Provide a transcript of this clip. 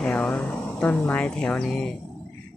ต้นไม้แถวนี้